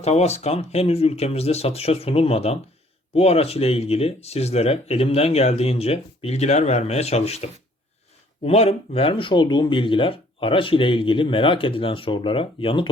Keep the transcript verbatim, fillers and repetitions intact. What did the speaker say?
Tavascan henüz ülkemizde satışa sunulmadan bu araç ile ilgili sizlere elimden geldiğince bilgiler vermeye çalıştım. Umarım vermiş olduğum bilgiler araç ile ilgili merak edilen sorulara yanıt